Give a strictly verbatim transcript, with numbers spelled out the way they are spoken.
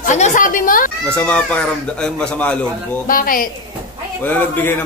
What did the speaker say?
Ano sabi mo? Masama pakiramdam, ay masama loob ko. Bakit? Wala nagbigay ng